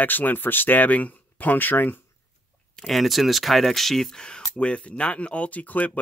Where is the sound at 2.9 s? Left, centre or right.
Centre.